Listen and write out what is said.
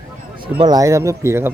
สิบ่หลายทำทุกปีแล้วครับ